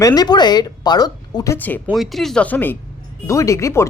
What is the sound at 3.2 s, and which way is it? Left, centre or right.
Speech, left.